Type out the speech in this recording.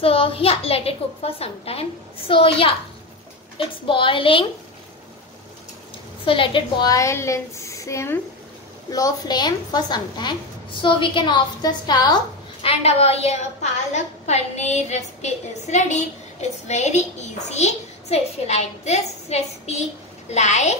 So yeah, let it cook for some time. So yeah, it's boiling. So let it boil in sim low flame for some time. So we can off the stove and our palak paneer recipe is ready. It's very easy. So if you like this recipe, like.